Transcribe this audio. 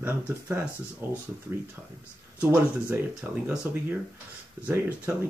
Amount of fast is also 3 times. So what is the Zohar telling us over here? The Zohar is telling